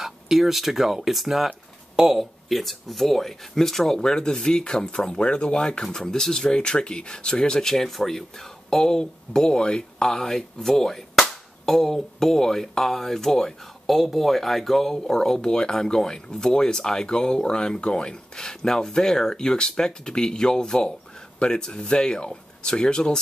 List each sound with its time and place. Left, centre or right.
0.0 s speech: centre